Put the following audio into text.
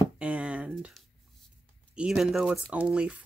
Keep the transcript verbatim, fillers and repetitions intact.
And even though it's only